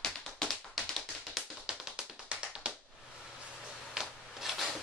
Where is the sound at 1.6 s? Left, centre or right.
Centre.